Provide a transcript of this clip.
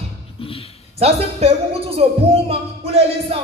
Sasibheka ukuthi uzophuma kuleli.